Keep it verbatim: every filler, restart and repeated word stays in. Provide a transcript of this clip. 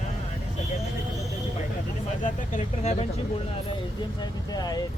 आणि सगळ्यांना त्याच्याबद्दलची माहिती दिली. माझं आता कलेक्टर साहेबांशी बोलणं आलं, S D M साहेब इथे आहेत.